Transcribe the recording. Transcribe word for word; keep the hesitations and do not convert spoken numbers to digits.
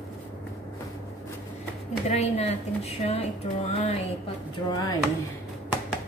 I-dry natin siya. I-dry. Pat dry.